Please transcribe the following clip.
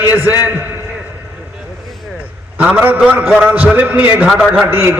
দিয়েছেন। আমরা তো আর কোরআন শরীফ নিয়ে ঘাটাঘাটি।